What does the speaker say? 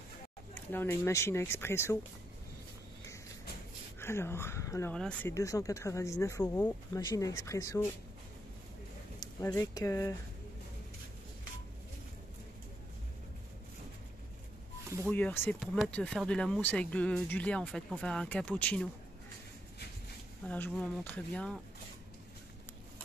Là, on a une machine à expresso. Alors là, c'est 299 €. Machine à expresso avec brouilleur. C'est pour faire de la mousse avec du lait en fait, pour faire un cappuccino. Voilà, je vous en montre bien.